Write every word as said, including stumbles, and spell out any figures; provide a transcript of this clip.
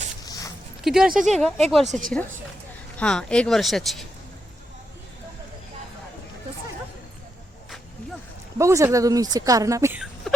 किती वर्षाची आहे का? एक वर्षाची ना? हां, एक वर्षाची. बघू शकता तुम्ही हिचे कारनामे.